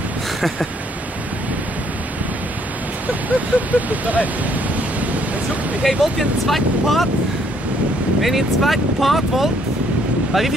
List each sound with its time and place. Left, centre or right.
3.1 s speech: right
5.0 s a sound: right
5.9 s speech: centre
8.2 s speech: centre